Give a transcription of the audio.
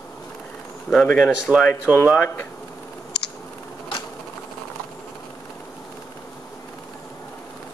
Now we're going to slide to unlock.